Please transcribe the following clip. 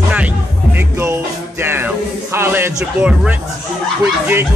Night, it goes down. Holla at your boy Rex. Quick gig.